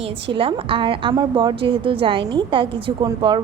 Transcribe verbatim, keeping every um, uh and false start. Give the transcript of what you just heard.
নিয়েছিলাম। আর আমার বর যেহেতু যায়নি, তা কিছুক্ষণ পর।